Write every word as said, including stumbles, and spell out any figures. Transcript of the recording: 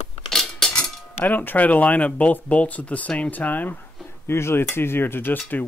I don't try to line up both bolts at the same time. Usually it's easier to just do